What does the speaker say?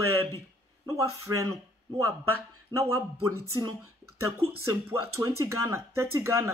Bi na wafrɛ no na waba na wabɔ ne ti no taku sempua 20 Ghana, 30 Ghana.